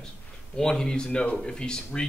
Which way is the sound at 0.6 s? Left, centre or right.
Centre.